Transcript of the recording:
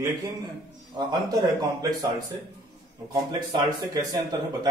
लेकिन अंतर है कॉम्प्लेक्स साल्ट से। कॉम्प्लेक्स साल्ट से कैसे अंतर है बताया।